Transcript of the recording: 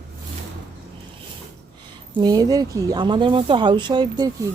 মেয়েদের কি, আমাদের মতো হাউসওয়াইফদের কি?